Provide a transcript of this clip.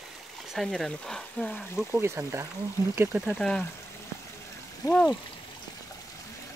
산이라는, 와, 물고기 산다. 물 깨끗하다. 와우.